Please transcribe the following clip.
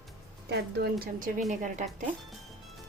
त्यात 2 चमचे व्हिनेगर टाकते.